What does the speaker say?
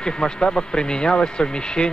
Масштабах применялось совмещение.